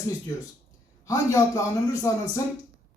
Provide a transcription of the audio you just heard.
istiyoruz. Hangi adla anılırsa anılsın.